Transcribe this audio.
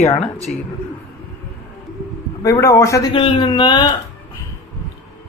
ചെയ്യുന്നത്. അപ്പോൾ ഇവിടെ ഔഷധികളിൽ നിന്ന്.